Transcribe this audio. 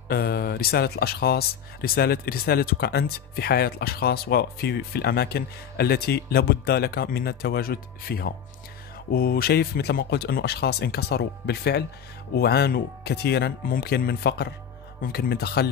رسالة الأشخاص، رسالتك أنت في حياة الأشخاص وفي الأماكن التي لابد لك من التواجد فيها. وشايف مثل ما قلت أنه أشخاص انكسروا بالفعل وعانوا كثيرا، ممكن من فقر، ممكن من تخلي.